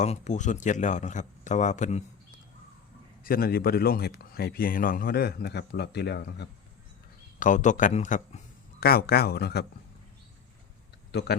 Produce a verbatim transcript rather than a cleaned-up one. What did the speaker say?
ของปูส่วนเจ็ดแล้วนะครับ แต่ว่าเพิ่น เสี้ยนอดีบ่ได้ลงให้ให้พี่ให้น้องเฮาเด้อนะครับรอบที่แล้วนะครับ เขาตัวกันครับ เก้าเก้านะครับ ตัวกัน